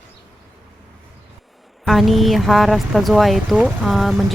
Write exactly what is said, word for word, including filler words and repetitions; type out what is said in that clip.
आणि हा रस्ता जो आहे तो म्हणजे.